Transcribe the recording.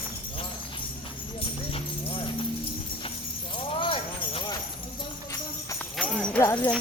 Ra riang.